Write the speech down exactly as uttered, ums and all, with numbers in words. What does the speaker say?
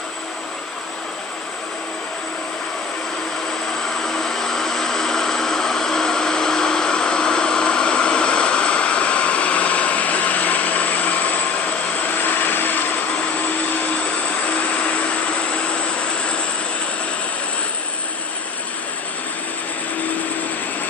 (no speech)